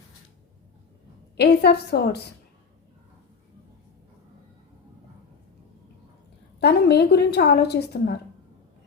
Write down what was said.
Ace of Swords. తను మీ గురించి ఆలోచిస్తున్నారు.